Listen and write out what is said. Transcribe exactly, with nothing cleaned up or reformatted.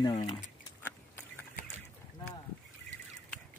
No.